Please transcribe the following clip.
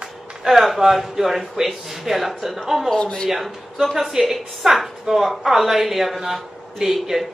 Övar, gör en quiz hela tiden, om och om igen. Så de kan se exakt var alla eleverna ligger.